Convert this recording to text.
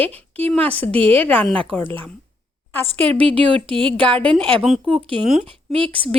কি মাছ দিয়ে রান্না করলাম। আজকের ভিডিওটি গার্ডেন এবং কুকিং মিক্স।